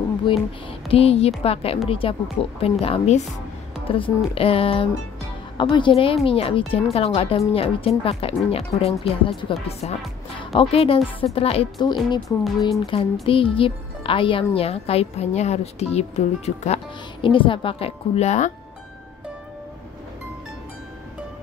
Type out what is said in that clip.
Bumbuin diyip pakai merica bubuk ben gak amis. Terus apa jenenge, minyak wijen. Kalau nggak ada minyak wijen pakai minyak goreng biasa juga bisa. Oke, dan setelah itu ini bumbuin ganti yip ayamnya, kaibannya harus diyip dulu juga. Ini saya pakai gula.